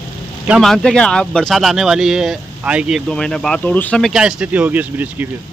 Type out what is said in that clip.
क्या मानते हैं कि आप बरसात आने वाली है, आएगी 1-2 महीने बाद, और उस समय क्या स्थिति होगी इस ब्रिज की फिर?